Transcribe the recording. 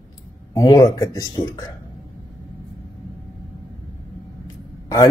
Muranka dastuurka.